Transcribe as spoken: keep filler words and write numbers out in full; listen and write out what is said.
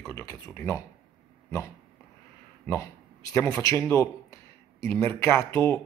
Con gli occhi azzurri, no, no, no. Stiamo facendo il mercato.